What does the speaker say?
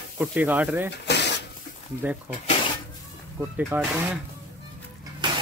कुट्टी काट रहे हैं, देखो कुट्टी काट रहे हैं।